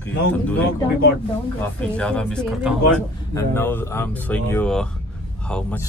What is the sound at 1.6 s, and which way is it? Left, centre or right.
Speech, centre.